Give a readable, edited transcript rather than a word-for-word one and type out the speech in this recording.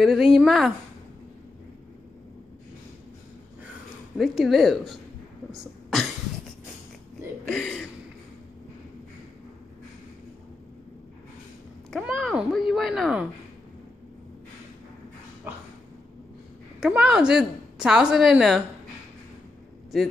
Put it in your mouth. Lick your lips. Come on, what are you waiting on? Come on, just toss it in there. Just